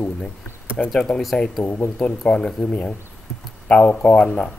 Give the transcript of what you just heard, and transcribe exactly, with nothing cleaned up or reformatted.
ศูนย์ นะแล้วเจ้าต้องได้ใส่ตัวเบื้องต้นก่อนก็คือมีหยัง เป่าก่อนเนาะ